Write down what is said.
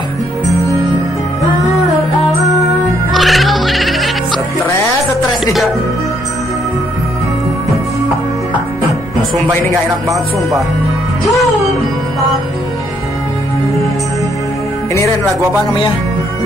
Stres, stres dia. Sumpah ini nggak enak banget, sumpah. Ini Ren, lagu apa namanya?